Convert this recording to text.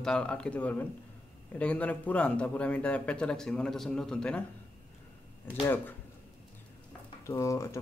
তার আটকাতে পারবেন। এটা কিন্তু অনেক পুরান, তারপরে আমি এটা পেঁচা রাখছি, মনে হচ্ছে নতুন, তাই না? যাই হোক, তো এটা।